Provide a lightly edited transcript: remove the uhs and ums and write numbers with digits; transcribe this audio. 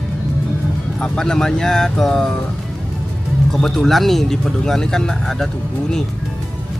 Apa namanya, kebetulan nih di Pedungan ini kan ada tugu nih.